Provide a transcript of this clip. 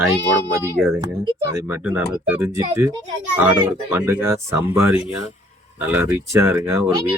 நாய் கூட மதிக்காதுங்க. அதை மட்டும் நல்லா தெரிஞ்சுட்டு ஹார்ட் ஒர்க் பண்ணுங்க, சம்பாதிங்க, நல்லா ரிச்சாக இருங்க. ஒரு வீடு.